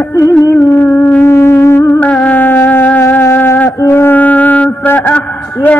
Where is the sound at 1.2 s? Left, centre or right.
Left.